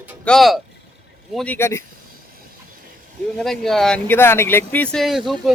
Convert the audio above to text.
கோ மூஞ்சி காட்டி. இவங்க தான் இங்கே தான் அன்னைக்கு leg piece soup.